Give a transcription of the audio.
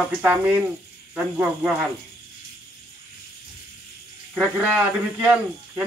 Vitamin dan buah-buahan. Kira-kira demikian yang